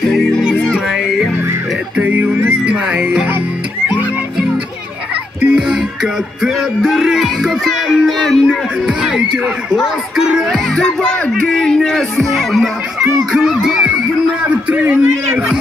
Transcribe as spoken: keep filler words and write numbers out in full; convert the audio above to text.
Юность моя, это юность моя. Я как Федерико Феллини, дайте Оскар этой богине, словно кукла Барби на витрине.